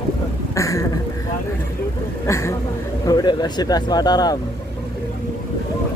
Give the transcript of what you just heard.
Universitas Mataram.